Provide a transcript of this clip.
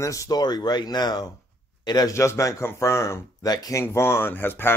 This story right now, it has just been confirmed that King Von has passed.